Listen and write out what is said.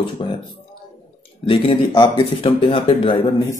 चुका है। लेकिन यदि आपके सिस्टम पे यहाँ पे ड्राइवर नहीं